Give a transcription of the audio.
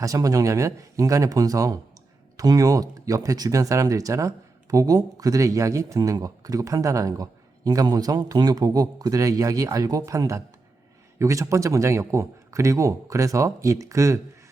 다시 한번 정리하면 인간의 본성, 동료, 옆에 주변 사람들 있잖아. 보고 그들의 이야기 듣는 거, 그리고 판단하는 거. 인간 본성, 동료 보고 그들의 이야기 알고 판단. 요게 첫 번째 문장이었고, 그리고 그래서 it 그.